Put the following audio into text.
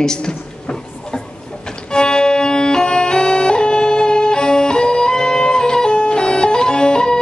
Maestro.